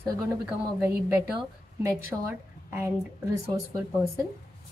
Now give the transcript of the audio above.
So you're going to become a very better, matured and resourceful person.